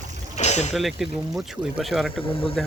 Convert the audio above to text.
সেন্ট্রালে একটি গম্বুজ, ওই পাশে আরেকটা গম্বুজ দেখা।